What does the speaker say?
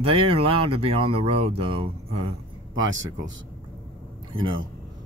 They are allowed to be on the road, though, bicycles, you know.